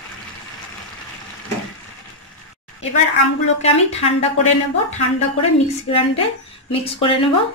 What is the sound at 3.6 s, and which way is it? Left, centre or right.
Speech, centre.